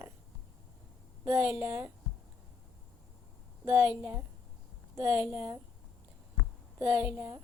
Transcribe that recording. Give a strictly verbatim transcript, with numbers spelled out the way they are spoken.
Böyle. Böyle. Böyle. Böyle.